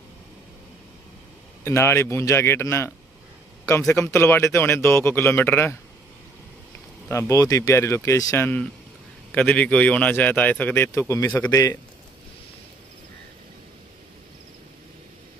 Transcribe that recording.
नाल ही बूंजा गेट न, कम से कम तलवाड़े ते होने 2 किलोमीटर। तां बहुत ही प्यारी लोकेशन, कदें भी कोई औना चाहे तां आई सकदे, इत्थों घूमी सकदे।